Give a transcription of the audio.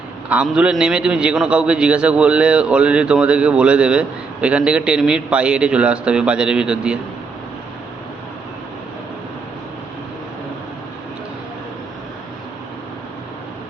আমদুলে নেমে তুমি যে কোনো কাউকে জিজ্ঞাসা করলে অলরেডি তোমাদেরকে বলে দেবে। এখান থেকে 10 মিনিট পায়ে হেঁটে চলে আসতে হবে বাজারের ভিতর দিয়ে।